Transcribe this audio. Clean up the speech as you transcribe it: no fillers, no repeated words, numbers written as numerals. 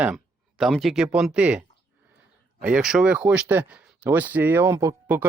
Там тільки понти. А якщо ви хочете, ось я вам покажу.